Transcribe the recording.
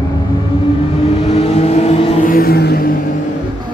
(no speech)